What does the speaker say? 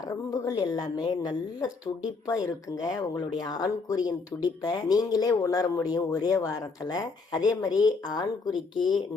நரம்புகள் எல்லாமே நல்ல துடிப்பா இருக்குங்க. உங்களுடைய ஆண்குறியின் துடிப்பை நீங்களே உணர முடியும் ஒரே வாரத்துல. அதே மாதிரி ஆண்குறிக்கு.